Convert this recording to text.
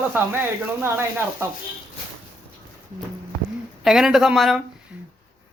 സമയമായിരിക്കണമെന്നാണ് അതിനർത്ഥം. എങ്ങനെയുണ്ട് സമ്മാനം?